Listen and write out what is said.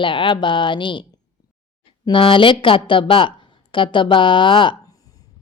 Abani. 4 കതബ, കതബാ.